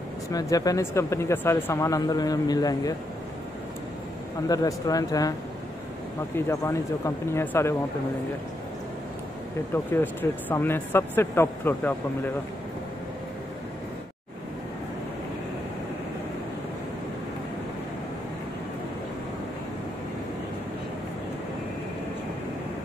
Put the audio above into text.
इसमें Japanese company का सारे सामान अंदर में मिल जाएंगे। अंदर रेस्टोरेंट हैं, बाकी जापानी जो कंपनी है सारे वहाँ पे मिलेंगे। ये टोक्यो स्ट्रीट सामने सबसे टॉप फ्लोर पे आपको मिलेगा।